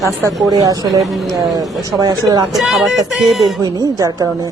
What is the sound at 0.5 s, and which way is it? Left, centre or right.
Speech, right.